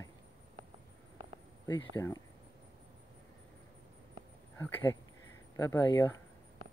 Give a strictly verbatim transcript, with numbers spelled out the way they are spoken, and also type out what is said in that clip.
Please don't. Okay. Bye-bye, y'all.